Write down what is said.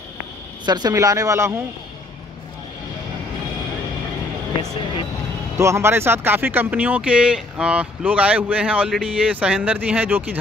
Sir से मिलाने वाला हूँ। तो हमारे साथ काफ़ी कंपनियों के लोग आए हुए हैं ऑलरेडी। ये सहेंद्र जी हैं जो कि।